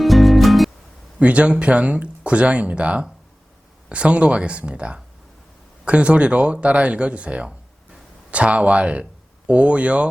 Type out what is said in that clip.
위정편 9장입니다. 성독하겠습니다. 큰 소리로 따라 읽어주세요. 자왈, 오여.